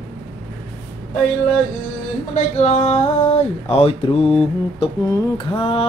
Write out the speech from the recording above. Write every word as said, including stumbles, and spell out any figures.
ឥឡូវម្ដេចឡើយឲ្យទ្រូងទុកខា។